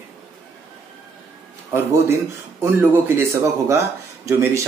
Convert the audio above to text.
और वो दिन उन लोगों के लिए सबक होगा जो मेरी।